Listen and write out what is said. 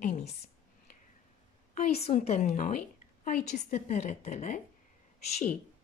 Emis. Aici suntem noi, aici este peretele și